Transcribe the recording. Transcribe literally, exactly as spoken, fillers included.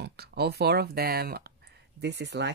All four of them. This is like.